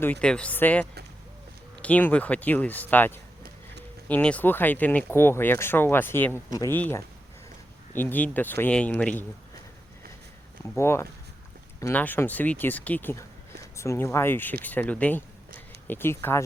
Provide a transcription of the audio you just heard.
Все, ким ви хотіли стати. І не слухайте нікого. Якщо у вас є мрія, ідіть до своєї мрії. Бо в нашому світі скільки сумніваючихся людей, які кажуть,